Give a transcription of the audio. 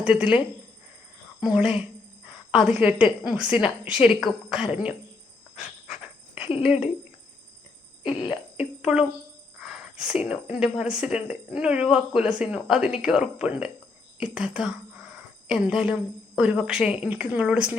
സത്യത്തിൽ മോളെ, അത് കേട്ട് മുഹ്സിന ശരിക്കും കരഞ്ഞു. ഇല്ലടി, ഇല്ല, ഇപ്പോഴും സിനു എന്റെ മനസ്സിലുണ്ട്, എന്നെ ഒഴിവാക്കൂല സിനു, അതെനിക്ക് ഉറപ്പുണ്ട്. ഇത്താത്ത, എന്തായാലും ഒരു പക്ഷേ എനിക്ക് നിങ്ങളോട് സ്നേഹം.